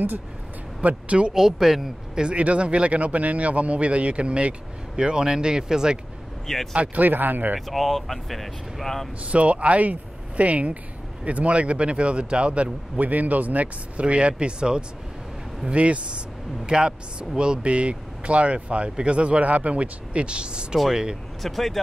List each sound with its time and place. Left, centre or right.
0.8 s speech: right
1.3 s speech: centre
2.3 s speech: right
6.4 s speech: centre
7.0 s speech: right
7.7 s speech: centre
9.2 s speech: right
13.0 s speech: right
16.6 s speech: right
21.4 s speech: centre